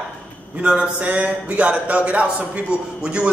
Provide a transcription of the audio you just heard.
You know what I'm saying? We gotta thug it out. Some people, when you was